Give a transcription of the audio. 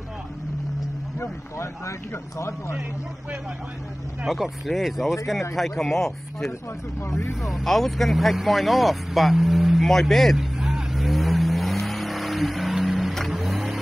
You'll be fine, mate. You got side. I got flares. I was going to take them off. I took my rears off. I was going to take mine off, but my bed.